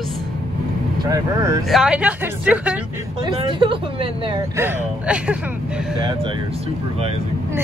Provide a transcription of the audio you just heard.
Drivers? I know, there's two of them in there. Uh-oh. My dad's out here supervising.